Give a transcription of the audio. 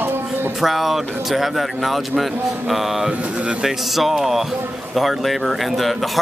We're proud to have that acknowledgement that they saw the hard labor and the